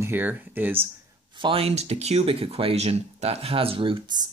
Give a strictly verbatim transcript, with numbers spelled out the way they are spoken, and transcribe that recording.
Here is find the cubic equation that has roots.